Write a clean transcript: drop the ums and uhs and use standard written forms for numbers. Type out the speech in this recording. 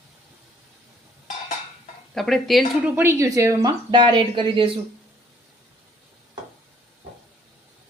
તો આપણે તેલ છૂટું પડી ગયું છે, એમાં દાળ એડ કરી દઈશું.